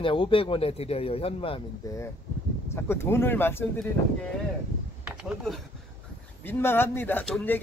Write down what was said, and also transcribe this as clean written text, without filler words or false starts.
500원에 드려요. 현마암인데 자꾸 돈을 말씀드리는 게 저도 민망합니다. 돈 얘기.